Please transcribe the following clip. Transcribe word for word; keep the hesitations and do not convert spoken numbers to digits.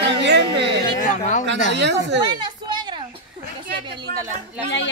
Bien, canadiense. Buena suegra. Porque sí es bien linda la, la.